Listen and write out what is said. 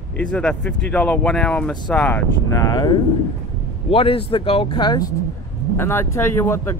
Is it a $50 1-hour massage? No. What is the Gold Coast? And I tell you what the